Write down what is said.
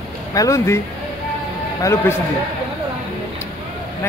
Melu ndi? Melu bis ndi?